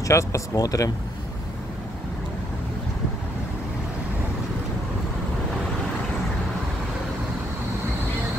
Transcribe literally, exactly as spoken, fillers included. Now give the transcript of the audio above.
Сейчас посмотрим.